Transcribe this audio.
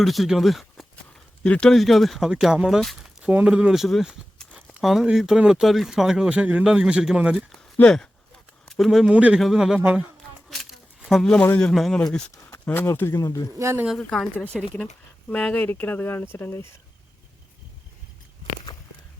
പിടിച്ചിരിക്കുന്നത്, ഇരുട്ടാണ് ഇരിക്കുന്നത്. അത് ക്യാമറയുടെ ഫോണിന്റെ അടുത്ത് വിളിച്ചത് ആണ് ഈ ഇത്രയും വെളുത്തായിട്ട് കാണിക്കുന്നത്. പക്ഷേ ഇരുണ്ടാണ് ഇരിക്കുന്നത് ശരിക്കും പറഞ്ഞാൽ, അല്ലേ? ഒരു മാതിരി മൂടി ഇരിക്കുന്നത്. നല്ല മഴ, നല്ല മഴ. മേഘം ഗൈസ്, മേഘം കറുത്തിരിക്കുന്നുണ്ട്. ഞാൻ നിങ്ങൾക്ക് കാണിച്ചില്ല ശരിക്കും മേഘം ഇരിക്കണത് കാണിച്ചിട്ടാ ഗൈസ്.